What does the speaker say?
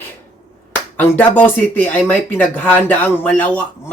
Ang Davao City ay may pinaghandaang.